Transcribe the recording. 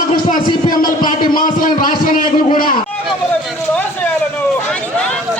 Krishna CPML party mass line రాష్ట్ర నాయకులు కూడా. ఆశయాలను.